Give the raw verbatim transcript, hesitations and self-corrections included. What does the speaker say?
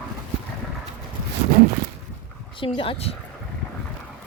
Şimdi aç.